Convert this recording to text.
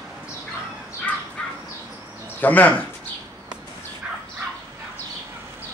كمامة.